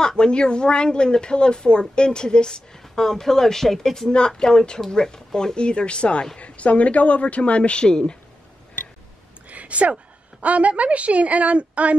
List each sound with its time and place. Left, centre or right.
0.0 s speech: centre
3.1 s speech: centre
4.4 s a man's voice: centre
9.5 s a sound: right
10.4 s a woman's voice: right